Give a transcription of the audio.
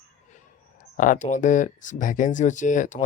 আর তোমাদের ভ্যাকেন্সি হচ্ছে তোমাদের।